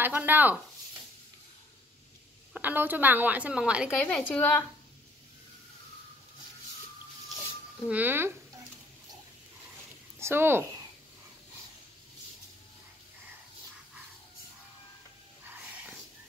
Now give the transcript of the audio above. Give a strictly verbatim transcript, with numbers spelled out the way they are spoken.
Con đâu? Con alo cho bà ngoại xem bà ngoại đi cấy về chưa? Ừ. Su.